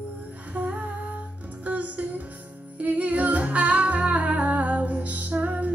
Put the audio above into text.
How does it feel? I wish I